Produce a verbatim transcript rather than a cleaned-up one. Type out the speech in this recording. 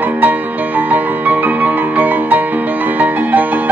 (no speech)